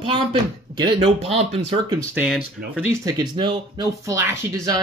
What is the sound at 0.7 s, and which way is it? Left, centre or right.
Speech, right.